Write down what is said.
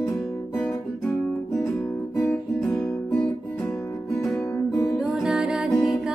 বলো না রাধিকা।